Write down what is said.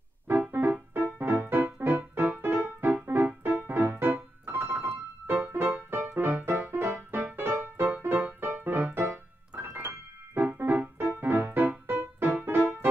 (no speech)